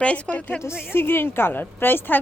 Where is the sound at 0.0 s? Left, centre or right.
Left.